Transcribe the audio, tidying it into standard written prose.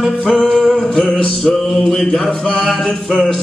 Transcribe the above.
It first, so we gotta find it first.